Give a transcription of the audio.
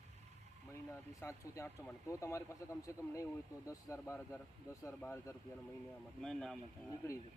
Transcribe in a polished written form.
મહિનાથી 700થી 800 મણ, તો તમારી પાસે કમસે કમ નહીં હોય તો 10,000 12,000, 10,000 12,000 રૂપિયાનો મહિને આમાંથી મહિને આમાં નીકળી જાય.